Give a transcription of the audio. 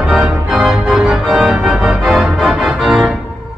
(no speech)